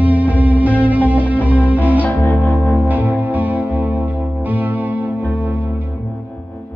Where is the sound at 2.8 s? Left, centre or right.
Right.